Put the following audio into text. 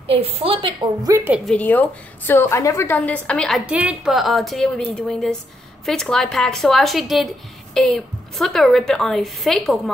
A flip it or rip it video. So I never done this. I mean, I did, but today we'll be doing this Fates Collide pack. So I actually did a flip it or rip it on a fake Pokemon.